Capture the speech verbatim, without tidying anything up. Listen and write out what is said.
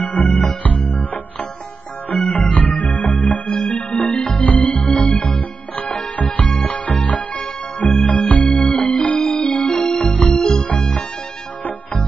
(no speech)